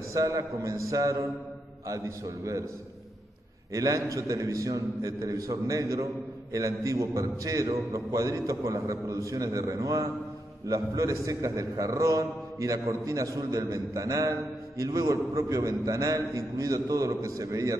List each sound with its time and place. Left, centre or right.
0.1 s a man's voice: right
3.7 s a man's voice: right